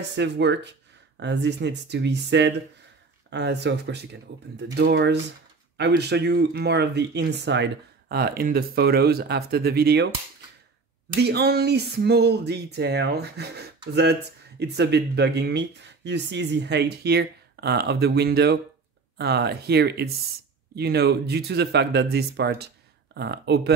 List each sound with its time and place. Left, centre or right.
0.1 s speech: right
11.1 s speech: right